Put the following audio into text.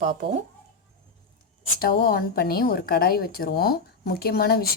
பார்ப்போம். Stove on பண்ணி ஒரு கடாய் வச்சுருவோம். முக்கியமான விஷயம்.